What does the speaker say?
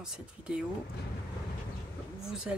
Dans cette vidéo, vous allez